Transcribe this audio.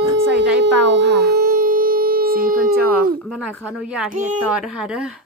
ใส่ไดร์เป่าค่ะ สีเพิ่นจะออก แม่น้อยขออนุญาตเฮ็ดต่อนะคะเด้อ